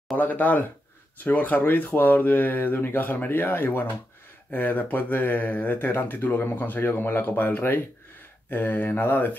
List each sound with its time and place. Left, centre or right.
0.2 s speech: left